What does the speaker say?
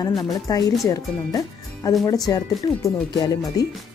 നമ്മൾ തൈര് ചേർക്കുന്നുണ്ട്. അതും കൂടെ ചേർത്തിട്ട് ഉപ്പ് നോക്കിയാലും മതി.